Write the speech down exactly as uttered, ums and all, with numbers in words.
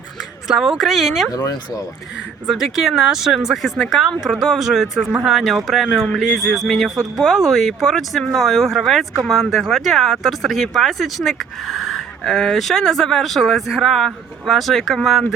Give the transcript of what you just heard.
Слава Україні! Героям слава! Завдяки нашим захисникам продовжуються змагання у преміум лізі з мініфутболу. І поруч зі мною гравець команди «Гладіатор» Сергій Пасічник. Е, Щойно завершилась гра вашої команди.